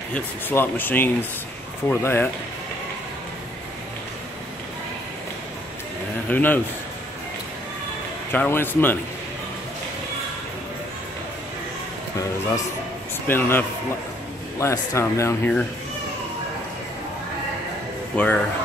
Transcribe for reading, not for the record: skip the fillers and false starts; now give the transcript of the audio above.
Hit some slot machines for that. And who knows? Try to win some money. Because I spent enough last time down here where